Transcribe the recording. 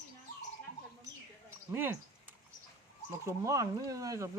มี บักสมม่อนมีอะไรกับ